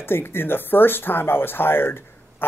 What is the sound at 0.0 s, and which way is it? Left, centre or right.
A man's voice, left.